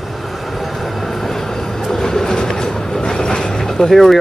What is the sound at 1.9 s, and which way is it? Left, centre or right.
Train, centre.